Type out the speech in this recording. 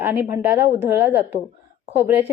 आणि भंडारा उधळला जातो. खोबऱ्याचे.